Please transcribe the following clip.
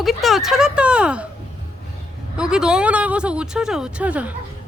여기 있다. 찾았다. 여기 너무 넓어서 못 찾아, 못 찾아.